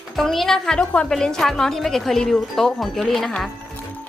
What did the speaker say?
ตรงนี้นะคะ ทุกคนเป็นลิ้นชักเนาะที่แม่เกดเคยรีวิวโต๊ะของเกลลี่นะคะ